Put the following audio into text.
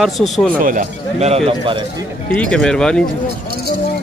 416। 16 मेरा नंबर है। ठीक है, मेहरबानी जी।